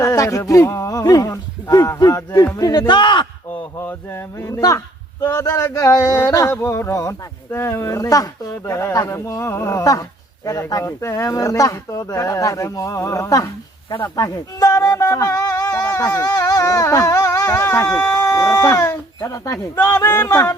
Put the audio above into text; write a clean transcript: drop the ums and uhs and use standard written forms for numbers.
মন, আহা যেমনি ওহ যেমনি তোদের গায়ের বরণ, তেমনি তোদের মন, এগো তেমনি তোদের মন। দারে না না, দারে না।